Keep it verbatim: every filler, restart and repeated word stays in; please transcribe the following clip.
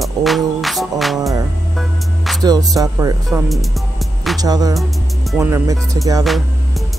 The oils are still separate from each other when they're mixed together.